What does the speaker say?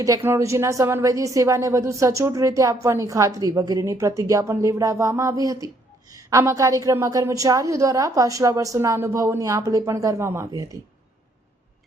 ટેકનોલોજીના સમન્વયથી સેવાને વધુ સચોટ રીતે આપવાની ખાતરી વગેરેની પ્રતિજ્ઞા પણ લેવડાવવામાં આવી હતી. આમાં કાર્યક્રમમાં કર્મચારીઓ દ્વારા પાછલા વર્ષોના અનુભવોની આપલે પણ કરવામાં આવી હતી.